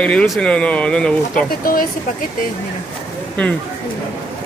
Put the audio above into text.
Agridulce no nos gustó. Aparte todo ese paquete es, mira.